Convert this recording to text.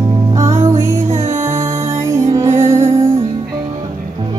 Are we high enough?